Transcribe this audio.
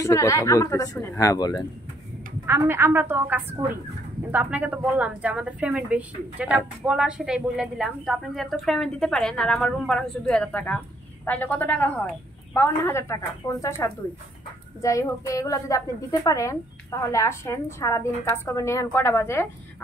শুধু কথা বলতেছি। হ্যাঁ বলেন। আমরা তো কাজ করি, কিন্তু আপনাকে তো বললাম যে আমাদের পেমেন্ট বেশি, যেটা বলার সেটাই বলে দিলাম। তো আপনি যদি এত পেমেন্ট দিতে পারেন, আর আমার রুম ভাড়া হচ্ছে 2000 টাকা, তাহলে কত টাকা হয়? 52,000 টাকা, 50 আর 2। যাই হোক, এগুলো যদি আপনি দিতে পারেন তাহলে আসেন, সারাদিন কাজ করবেন। এখন কটা বাজে?